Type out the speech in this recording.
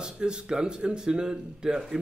Das ist ganz im Sinne der